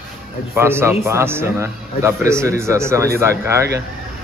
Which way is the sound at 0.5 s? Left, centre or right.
Centre.